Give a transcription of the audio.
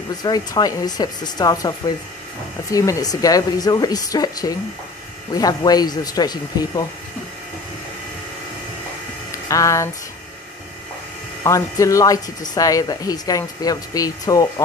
It was very tight in his hips to start off with a few minutes ago, but he's already stretching. We have ways of stretching people. And I'm delighted to say that he's going to be able to be taught.